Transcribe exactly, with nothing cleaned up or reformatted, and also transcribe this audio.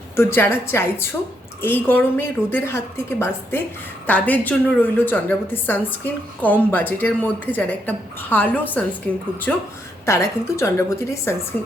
তো যারা চাইছো এই গরমে রোদের হাত থেকে বাঁচতে, তাদের জন্য রইল চন্দ্রাবতীর সানস্ক্রিন। কম বাজেটের মধ্যে যারা একটা ভালো সানস্ক্রিন খুঁজছো, তারা কিন্তু চন্দ্রাবতীর এই সানস্ক্রিন।